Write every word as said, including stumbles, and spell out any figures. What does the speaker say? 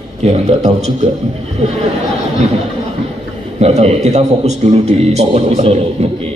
Ya nggak tahu juga. Nggak tahu. Kita fokus dulu di Solo. Fokus Di Solo. Oke.